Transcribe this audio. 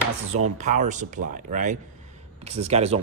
Has its own power supply, right? Because it's got its own